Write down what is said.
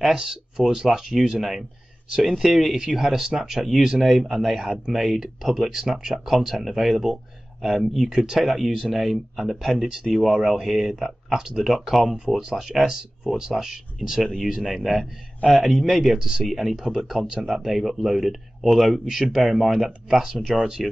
S forward slash username. So in theory, if you had a Snapchat username and they had made public Snapchat content available, you could take that username and append it to the URL here, that after the .com forward slash s forward slash insert the username there, and you may be able to see any public content that they've uploaded, although you should bear in mind that the vast majority